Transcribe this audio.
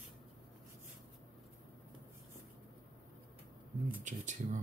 JT.